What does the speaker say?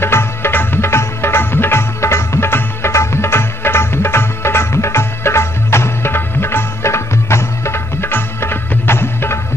(no speech)